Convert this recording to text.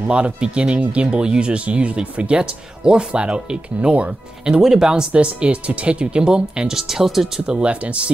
A lot of beginning gimbal users usually forget or flat out ignore. And the way to balance this is to take your gimbal and just tilt it to the left and see.